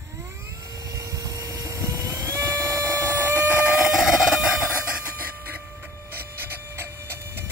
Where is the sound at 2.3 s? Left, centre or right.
Right.